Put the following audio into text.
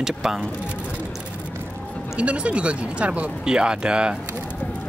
Jepang. Indonesia juga gini cara Iya ada.